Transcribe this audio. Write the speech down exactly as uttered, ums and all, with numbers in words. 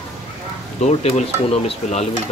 दो table spoon हम इसमें लाल मिर्च।